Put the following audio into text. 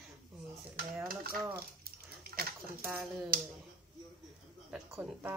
นี่เสร็จแล้วแล้วก็ ดัดขนตาเลย ดัดขนตา